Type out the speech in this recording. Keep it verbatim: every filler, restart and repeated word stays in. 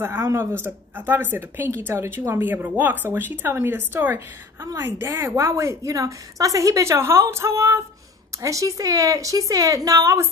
I don't know if it was the, I thought it said the pinky toe that you won't be able to walk. So when she telling me the story, I'm like, Dad, why would, you know? So I said, he bit your whole toe off? And she said, she said, no, I was